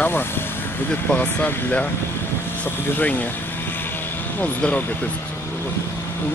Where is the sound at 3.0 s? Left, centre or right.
Left.